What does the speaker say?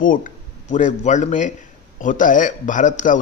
पूरे वर्ल्ड में होता है। भारत का।